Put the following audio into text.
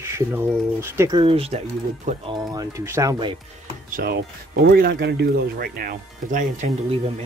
Stickers that you would put on to Soundwave. So, but we're not going to do those right now because I intend to leave them.